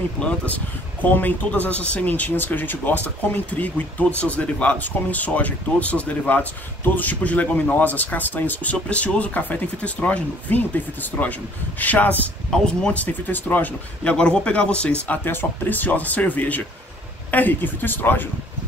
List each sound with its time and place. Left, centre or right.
1.0 s speech: left
8.7 s speech: left
12.5 s speech: centre
12.9 s speech: left
14.1 s speech: centre
15.0 s speech: left